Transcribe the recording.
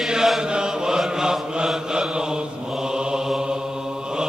والرحمة العظمى.